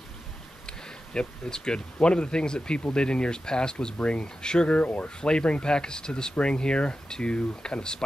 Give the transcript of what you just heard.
Yep, it's good. One of the things that people did in years past was bring sugar or flavoring packets to the spring here to kind of spice